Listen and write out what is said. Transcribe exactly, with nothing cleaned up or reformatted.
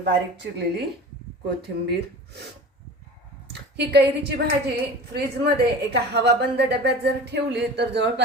बारीक चिरलेली कोथिंबीर. ही कैरीची भाजी फ्रीजमध्ये एका हवाबंद डब्यात जर ठेवली तर जवळपास.